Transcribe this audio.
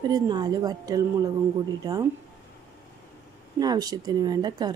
ഒരു 4 വറ്റൽ മുളകും കൂടി ഇടാം. ആവശ്യത്തിന് വേണ്ട.